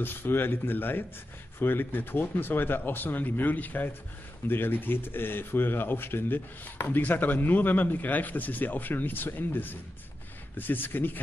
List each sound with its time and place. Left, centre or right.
0.0 s speech: left